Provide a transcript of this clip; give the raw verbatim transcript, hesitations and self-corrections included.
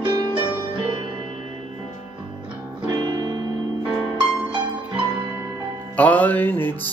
I need.